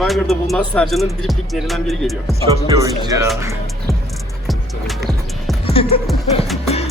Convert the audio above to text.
Survivor'da bulunan Sercan'ın dripling'lerinden biri geliyor. Çok iyi oyuncu ya.